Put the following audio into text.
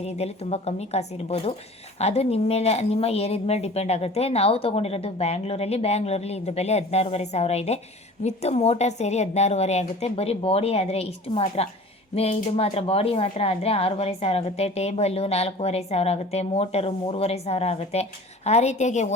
ಏರಿಯಾದಲ್ಲಿ ತುಂಬ ಕಮ್ಮಿ ಕಾಸಿರ್ಬೋದು. ಅದು ನಿಮ್ಮ ಮೇಲೆ, ನಿಮ್ಮ ಏರಿಯಾದ ಮೇಲೆ ಡಿಪೆಂಡ್ ಆಗುತ್ತೆ. ನಾವು ತೊಗೊಂಡಿರೋದು ಬ್ಯಾಂಗ್ಳೂರಲ್ಲಿ. ಬ್ಯಾಂಗ್ಳೂರಲ್ಲಿ ಇದ್ರ ಬೆಲೆ 16,500 ಇದೆ. ವಿತ್ ಮೋಟರ್ ಸೇರಿ 16.5 ಆಗುತ್ತೆ. ಬರೀ ಬಾಡಿ ಆದರೆ ಇಷ್ಟು ಮಾತ್ರ, ಇದು ಮಾತ್ರ, ಬಾಡಿ ಮಾತ್ರ ಆದರೆ 6,500 ಆಗುತ್ತೆ. ಟೇಬಲ್ಲು 4,500 ಆಗುತ್ತೆ. ಮೋಟರು 3,500 ಆಗುತ್ತೆ. ಆ ರೀತಿಯಾಗಿ.